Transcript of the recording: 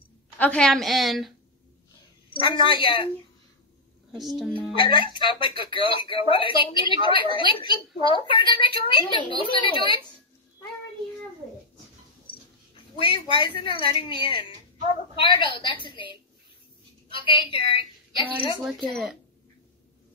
Okay, I'm in. I'm not yet. Customize. I like sound like a girly girl. Wait, you both are gonna join? They're both gonna join? I already have it. Wait, why isn't it letting me in? Oh, Ricardo, that's his name. Okay, Jerk. Guys, look it.